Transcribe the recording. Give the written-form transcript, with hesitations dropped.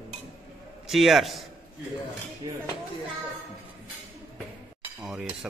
Cheers. और ये सब।